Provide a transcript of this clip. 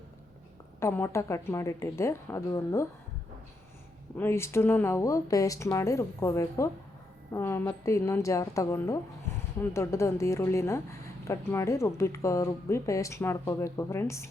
Tomato cut ಮಾಡಿಟ್ಟಿದ್ದೆ, ಅದು ಒಂದು. ಇಷ್ಟನ್ನು ನಾವು ಪೇಸ್ಟ್ ಮಾಡಿ ರುಬ್ಕೋಬೇಕು. ಮತ್ತು ಇನ್ನೊಂದು ಜಾರ್ ತಗೊಂಡು ಒಂದು ದೊಡ್ಡದೊಂದು ಈರುಳ್ಳಿನ ಕಟ್ ಮಾಡಿ ರುಬ್ಬಿ ಪೇಸ್ಟ್ ಮಾಡ್ಕೋಬೇಕು ಫ್ರೆಂಡ್ಸ್.